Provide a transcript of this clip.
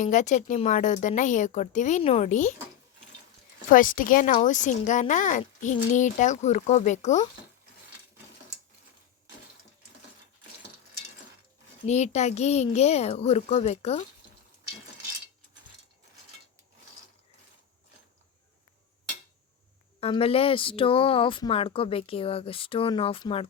ಶೇಂಗಾ ಚಟ್ನಿ ಮಾಡೋದನ್ನು ಹೇಳ್ಕೊಡ್ತೀವಿ ನೋಡಿ. ಫಸ್ಟಿಗೆ ನಾವು ಶೇಂಗಾನ ಹಿಂಗೆ ನೀಟಾಗಿ ಹುರ್ಕೋಬೇಕು. ನೀಟಾಗಿ ಹಿಂಗೆ ಹುರ್ಕೋಬೇಕು. ಆಮೇಲೆ ಸ್ಟೋವ್ ಆಫ್ ಮಾಡ್ಕೋಬೇಕು. ಇವಾಗ ಸ್ಟೋನ್ ಆಫ್.